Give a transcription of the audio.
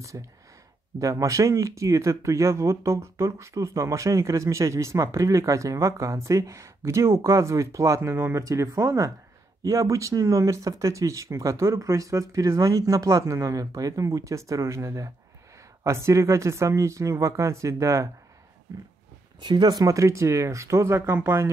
Да, мошенники, это я вот только что узнал, мошенники размещают весьма привлекательные вакансии, где указывают платный номер телефона и обычный номер с автоответчиком, который просит вас перезвонить на платный номер, поэтому будьте осторожны, да. Остерегайтесь сомнительных вакансий, да. Всегда смотрите, что за компания.